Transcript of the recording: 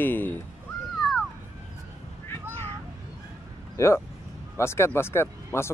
Yuk, basket, basket, masuk.